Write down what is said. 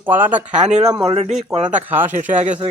কলাটা খায়া নিলাম অলরেডি, কলাটা খাওয়া শেষ হয়ে গেছে।